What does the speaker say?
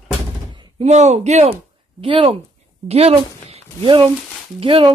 Come on, get him. Get him. Get him. Get him. Get him.